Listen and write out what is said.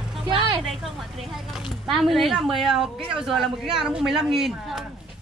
Chị ơi. Đấy không ạ, cái đấy 25.000. 30.000. Đấy là 10 hộp cái kẹo dừa là một cái gà nó mua 15.000.